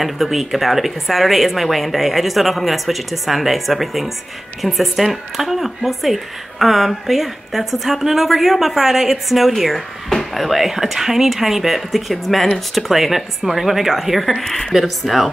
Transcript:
End of the week about it because Saturday is my weigh-in day. I just don't know if I'm gonna switch it to Sunday so everything's consistent. I don't know, we'll see. But yeah, that's what's happening over here on my Friday. It snowed here, by the way, a tiny, tiny bit, but the kids managed to play in it this morning when I got here. Bit of snow.